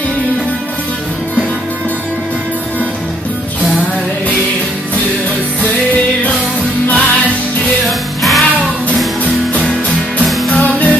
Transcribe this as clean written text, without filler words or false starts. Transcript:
Trying to sail my ship out of